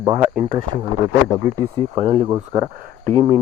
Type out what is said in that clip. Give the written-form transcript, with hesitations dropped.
ಬಹಳ ಇಂಟ್ರೆಸ್ಟಿಂಗ್ ಆಗಿರುತ್ತೆ. WTC ಫೈನಲಿಗೋಸ್ಕರ team.